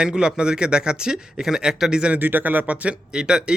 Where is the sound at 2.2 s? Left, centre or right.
Right.